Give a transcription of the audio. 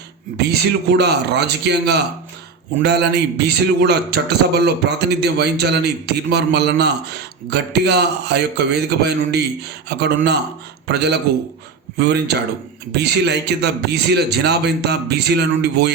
బీసీలు కూడా రాజకీయంగా ఉండాలని, బీసీలు కూడా చట్టసభల్లో ప్రాతినిధ్యం వహించాలని తీన్మార్ మల్లన్న గట్టిగా ఆ యొక్క వేదికపై నుండి అక్కడున్న ప్రజలకు వివరించాడు. బీసీల ఐక్యత, బీసీల జనాభా ఎంత, బీసీల నుండి పోయే.